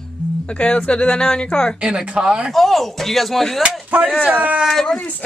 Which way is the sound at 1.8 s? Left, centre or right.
Right.